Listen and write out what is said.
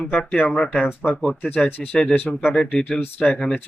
কার্ডটি আমরা ট্রান্সফার করতে চাইছি সেই রেশন কার্ডের ডিটেলসটা এখানে।